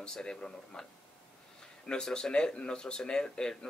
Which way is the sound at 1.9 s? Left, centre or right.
Centre.